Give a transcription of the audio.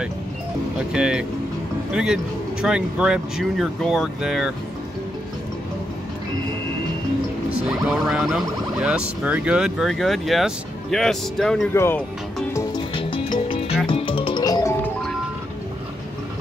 Okay, I'm gonna try and grab Junior Gorg there. So you go around him. Yes, very good, very good. Yes, yes, down you go.